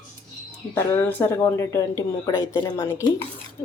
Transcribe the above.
దళసరిగా ఉండేటువంటి మూకుడు అయితేనే మనకి.